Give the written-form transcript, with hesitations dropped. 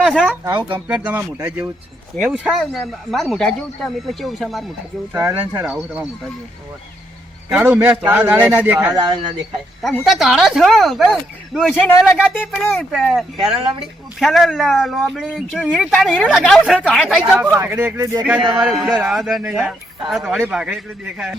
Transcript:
છે? આવું કમ્પ્લીટ તમારા મોઢા જેવું જ છે. એવું છે ને, માર મોઢા જેવું જ છે આમ, એટલે કેવું છે માર મોઢા જેવું છે? સાયલેન્સર આવું તમારા મોઢા જેવું. કાળું મેચ ધોળા દાડે ના દેખાય. દાડે ના દેખાય. તાર હું તો તારા છો ભાઈ, ડોશી ન લગાતી પેલી ફેરન લવડી. ફેલો લોબડી છે, હીરી તારે હીરી લગાવ છો, તારે થઈ જવું. આ પાઘડી એકલી દેખાય તમારે, ઉડે રાહ દે નહીં યાર. આ તમારી પાઘડી એકલી દેખાય.